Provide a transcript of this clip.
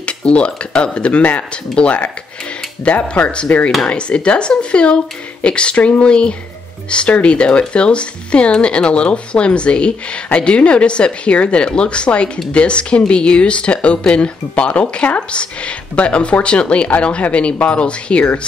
Look of the matte black. That part's very nice. It doesn't feel extremely sturdy though. It feels thin and a little flimsy. I do notice up here that it looks like this can be used to open bottle caps, but unfortunately I don't have any bottles here.